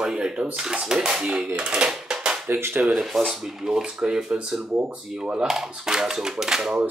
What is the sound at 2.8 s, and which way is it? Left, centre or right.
Speech, centre.